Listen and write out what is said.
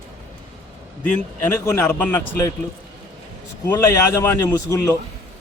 దీని వెనక కొన్ని అర్బన్ నక్సలైట్లు, స్కూళ్ళ యాజమాన్య ముసుగుల్లో.